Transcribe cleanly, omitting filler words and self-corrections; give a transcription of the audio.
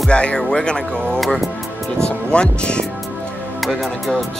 Guy here, we're gonna go over, get some lunch. We're gonna go